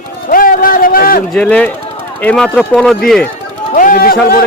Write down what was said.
একজন জেলে এইমাত্র পলো দিয়ে উনি বিশাল বড়।